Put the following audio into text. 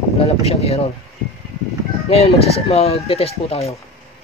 Wala na po siyang error. Ngayon, magte-test po tayo.